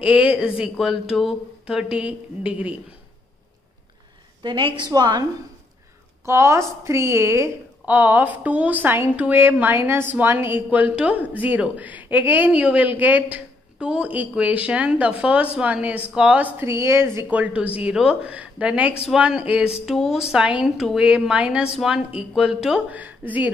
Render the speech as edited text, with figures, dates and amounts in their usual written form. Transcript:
A is equal to 30 degree. The next one, cos 3a of 2 sin 2a minus 1 equal to 0. Again you will get two equation. The first one is cos 3a is equal to 0. The next one is 2 sin 2a minus 1 equal to 0.